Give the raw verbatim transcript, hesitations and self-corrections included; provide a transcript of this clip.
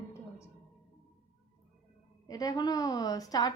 এটা এখনো স্টার্ট।